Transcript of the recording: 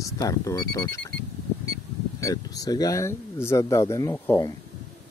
Стартова точка. Ето сега е зададено Home.